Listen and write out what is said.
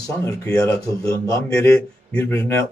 İnsan ırkı yaratıldığından beri birbirine.